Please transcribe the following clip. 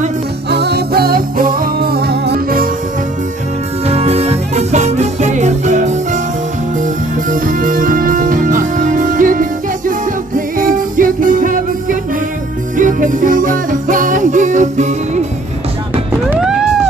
I perform. It's time to say it. You can get yourself clean, you can have a good meal, you can do whatever you feel.